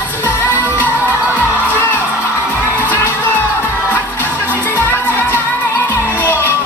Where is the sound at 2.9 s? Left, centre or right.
Left.